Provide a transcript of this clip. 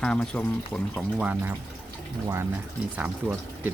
พามาชมผลของเมื่อวานนะครับ เมื่อวานนะมี3ตัวติด